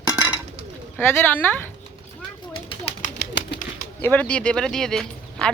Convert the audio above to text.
গেছে রান্না? এবারে দিয়ে দে, এবারে দিয়ে দে। আর।